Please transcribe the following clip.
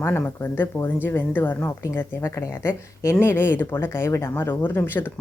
நமக்கு வந்து பொரிஞ்சு வெந்து வரணும் அப்படிங்கிற தேவை கிடையாது. எண்ணெயிலே இது போல் கைவிடாமல் ஒரு நிமிஷத்துக்கு.